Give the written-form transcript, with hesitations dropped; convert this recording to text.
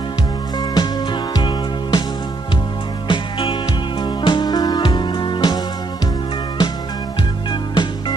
(no speech)